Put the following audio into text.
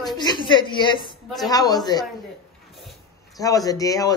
She said yes. So how was it? So how was your day? How was